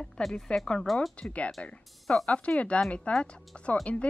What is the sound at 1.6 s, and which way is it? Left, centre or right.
A woman's voice, left.